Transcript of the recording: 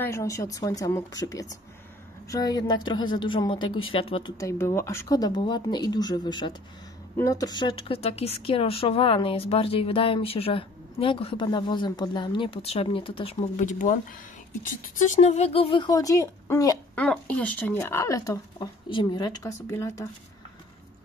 Że on się od słońca mógł przypiec. Że jednak trochę za dużo młodego światła tutaj było, a szkoda, bo ładny i duży wyszedł. No troszeczkę taki skieroszowany jest bardziej, wydaje mi się, że ja go chyba nawozem podlałam niepotrzebnie, to też mógł być błąd. I czy tu coś nowego wychodzi? Nie, no jeszcze nie, ale to o, ziemióreczka sobie lata.